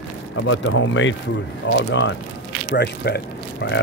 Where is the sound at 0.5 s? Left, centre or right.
Left.